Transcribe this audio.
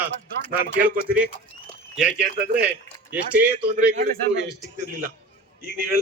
ನಾನು ಕೇಳ್ಕೊತೀನಿ. ಯಾಕೆ ಅಂತಂದ್ರೆ ಎಷ್ಟೇ ತೊಂದರೆಗಳಿದ್ರು ಎಷ್ಟು ಸಿಗ್ತಿರ್ಲಿಲ್ಲ. ಈಗ ನೀವು.